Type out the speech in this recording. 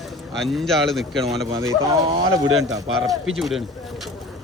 അഞ്ചാള് നിൽക്കണം ഓനെ. അത് താലെ വിടുകയാണ് കേട്ടോ, പറപ്പിച്ച് വിടുകയാണ്.